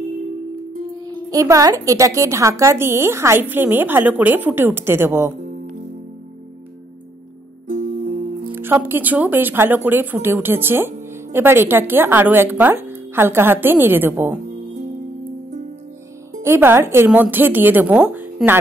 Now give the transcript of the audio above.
এবার এটাকে ঢাকা দিয়ে হাই ফ্লেমে ভালো করে ফুটে উঠতে দেব। সব কিছু বেশ ভালো করে ফুটে উঠেছে। এবার এটাকে আরও একবার হালকা হাতে নেড়ে দেব। এবার এর মধ্যে দিয়ে দেব।